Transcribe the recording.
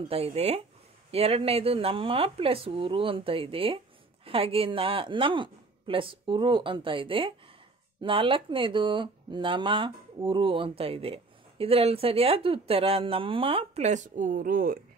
ಅಂತ ಇದೆ. ಎರಡನೇದು ನಮ್ಮ ಪ್ಲಸ್ ಊರು ಅಂತ ಇದೆ. ಹಾಗೆ ನಮ್ ಪ್ಲಸ್ ಉರು ಅಂತ ಇದೆ. ನಾಲ್ಕನೇದು ನಮ ಊರು ಅಂತ ಇದೆ. ಇದರಲ್ಲಿ ಸರಿಯಾದ ಉತ್ತರ ನಮ್ಮ ಪ್ಲಸ್ ಊರು.